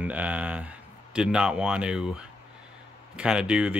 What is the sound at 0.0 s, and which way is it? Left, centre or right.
Speech, centre.